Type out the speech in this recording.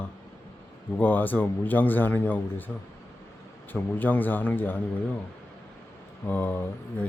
누가 와서 물장사 하느냐고 그래서 저 물장사 하는 게 아니고요.